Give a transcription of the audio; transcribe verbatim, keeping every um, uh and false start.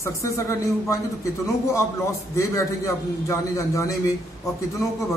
Success अगर नहीं हो पाएंगे तो कितनों को आप लॉस दे बैठेंगे आप जाने अनजाने में, और कितनों को।